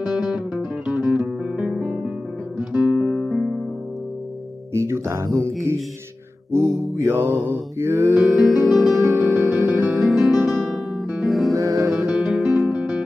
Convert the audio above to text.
Így utánunk is újak jönnek.